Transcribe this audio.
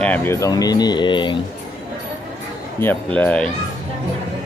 แอบอยู่ตรงนี้นี่เอง เงียบเลย